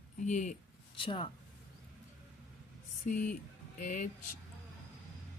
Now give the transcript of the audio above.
A, ಚ. CH.